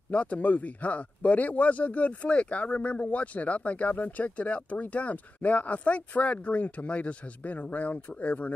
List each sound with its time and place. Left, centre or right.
0.1 s speech: left